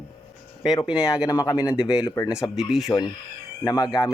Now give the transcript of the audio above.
Pero pinayagan naman kami ng developer ng subdivision na magamit.